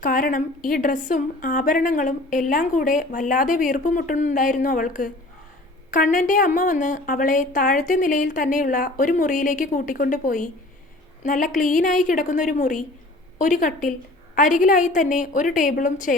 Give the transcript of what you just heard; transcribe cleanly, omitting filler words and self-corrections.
കാരണം ഈ ഡ്രസ്സും ആഭരണങ്ങളും എല്ലാം കൂടെ വല്ലാതെ വീർപ്പ് മുട്ടുന്നുണ്ടായിരുന്നു അവൾക്ക്. കണ്ണന്റെ അമ്മ വന്ന് അവളെ താഴത്തെ നിലയിൽ തന്നെയുള്ള ഒരു മുറിയിലേക്ക് കൂട്ടിക്കൊണ്ട് പോയി. നല്ല ക്ലീനായി കിടക്കുന്ന ഒരു മുറി, ഒരു കട്ടിൽ, അരികിലായി തന്നെ ഒരു ടേബിളും.